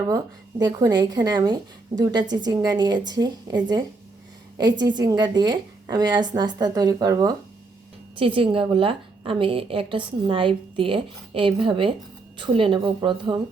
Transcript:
দেখুন, এইখানে আমি দুটা চিচিঙ্গা নিয়েছি। এই যে এই চিচিঙ্গা দিয়ে আমি আজ নাস্তা তৈরি করব। চিচিঙ্গাগুলা আমি একটা নাইফ দিয়ে এইভাবে ছুলে নেব প্রথম।